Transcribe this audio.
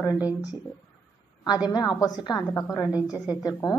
2 inch, அதேமாதிரி ஆப்போசிட்டாக அந்த பக்கம் 2 இன்ச்சு சேர்த்துருக்கோம்.